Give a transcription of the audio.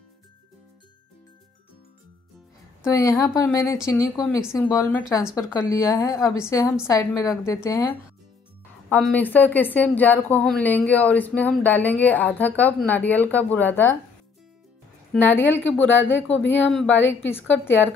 तो यहाँ पर मैंने चीनी को मिक्सिंग बाउल में ट्रांसफ़र कर लिया है। अब इसे हम साइड में रख देते हैं। अब मिक्सर के सेम जार को हम लेंगे और इसमें हम डालेंगे आधा कप नारियल का बुरादा। नारियल के बुरादे को भी हम बारीक पीसकर तैयार।